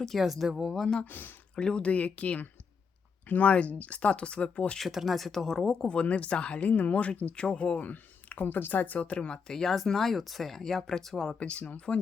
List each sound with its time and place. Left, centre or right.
0.2 s speech: centre
0.7 s speech: centre
1.0 s speech: left
1.5 s speech: centre
4.9 s speech: centre; by 9.4 s left
9.5 s speech: centre
11.3 s speech: left